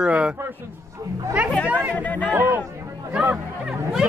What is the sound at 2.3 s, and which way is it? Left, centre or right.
Speech, right.